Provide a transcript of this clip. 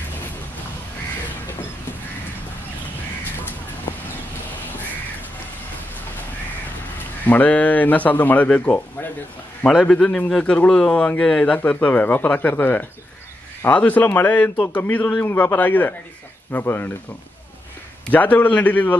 ಮಳೆ ಇನ್ನೂ ಸಾಲದು, ಮಳೆ ಬೇಕು. ಮಳೆ ಬಿದ್ದರೆ ನಿಮ್ಗೆ ಕರುಗಳು ಹಂಗೆ ಇದಾಗ್ತಾ ಇರ್ತವೆ, ವ್ಯಾಪಾರ ಆಗ್ತಾ ಇರ್ತವೆ. ಆದ್ರೂ ಈ ಸಲ ಮಳೆ ಅಂತೂ ಕಮ್ಮಿ ಇದ್ರೂ ನಿಮ್ಗೆ ವ್ಯಾಪಾರ ಆಗಿದೆ, ವ್ಯಾಪಾರ ನಡೀತು. ಜಾತ್ರೆಗಳಲ್ಲಿ ನಡೀಲಿಲ್ವಲ್ಲ?